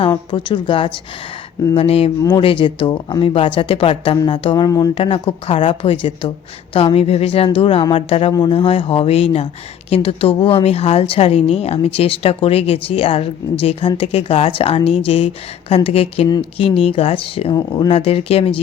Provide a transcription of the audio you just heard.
প্রচুর গাছ মানে মরে যেত, আমি বাঁচাতে পারতাম না। তো আমার মনটা না খুব খারাপ হয়ে যেত। তো আমি ভেবেছিলাম দূর, আমার দ্বারা মনে হয় হবেই না, কিন্তু তবুও আমি হাল ছাড়িনি, আমি চেষ্টা করে গেছি। আর যেখান থেকে গাছ আনি, যেখান থেকে কিনি গাছ, ওনাদেরকে আমি।